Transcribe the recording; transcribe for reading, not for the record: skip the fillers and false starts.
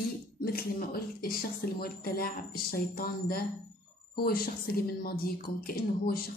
مثل ما قلت الشخص المتلاعب الشيطان ده هو الشخص اللي من ماضيكم، كأنه هو الشخص.